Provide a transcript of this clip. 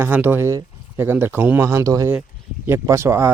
હાંધો છે, એક અંદર ઘઉંમાં હાંધો છે, એક પાછો આ.